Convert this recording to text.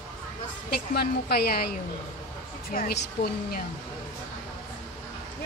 Tikman mo kaya yun. Yung spoon niya.